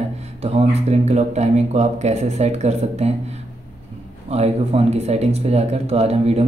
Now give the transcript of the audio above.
तो home screen clock timing को आप कैसे सेट कर सकते हैं iQOO phone की सेटिंग्स पे जाकर, तो आज हम वीडियो।